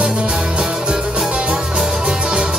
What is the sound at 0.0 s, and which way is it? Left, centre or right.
Music, right.